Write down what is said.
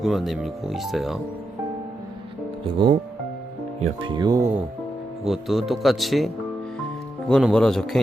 얼굴만 내밀고 있어요. 그리고 옆에 이것도 똑같이 이거는 뭐라 적혀.